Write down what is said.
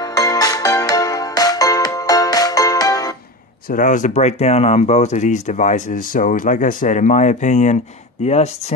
So that was the breakdown on both of these devices. So like I said, in my opinion, the S10